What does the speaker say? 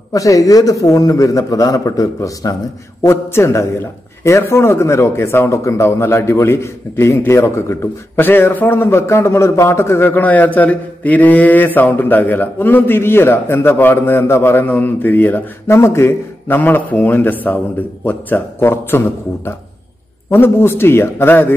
പക്ഷെ ഏത് ഫോണിനും വരുന്ന പ്രധാനപ്പെട്ട ഒരു പ്രശ്നമാണ് ഒച്ച ഉണ്ടാകുകയില്ല. എയർഫോൺ വെക്കുന്നവരൊക്കെ സൗണ്ട് ഒക്കെ ഉണ്ടാവും, നല്ല അടിപൊളി ക്ലീൻ ക്ലിയർ ഒക്കെ കിട്ടും. പക്ഷെ എയർഫോണൊന്നും വെക്കാണ്ട് നമ്മളൊരു പാട്ടൊക്കെ കേൾക്കണോ വിചാരിച്ചാൽ തീരെ സൗണ്ട് ഉണ്ടാകുകയില്ല, ഒന്നും തിരിയല, എന്താ പാടുന്നത് എന്താ പറയുന്നതൊന്നും തിരിയല. നമുക്ക് നമ്മളെ ഫോണിന്റെ സൗണ്ട് ഒച്ച കുറച്ചൊന്ന് കൂട്ടാം, ഒന്ന് ബൂസ്റ്റ് ചെയ്യുക. അതായത്